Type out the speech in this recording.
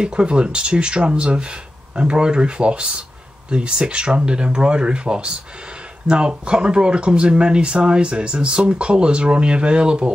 Equivalent to 2 strands of embroidery floss, the 6-stranded embroidery floss. Now, Cotton Embroider comes in many sizes and some colours are only available.